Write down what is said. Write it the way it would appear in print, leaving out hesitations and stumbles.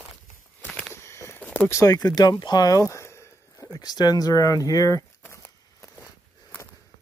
Looks like the dump pile extends around here.